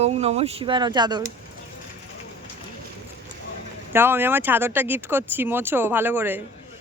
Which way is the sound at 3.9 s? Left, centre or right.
Centre.